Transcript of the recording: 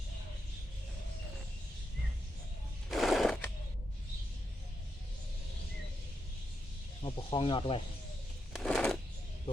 มาประคองยอดไว้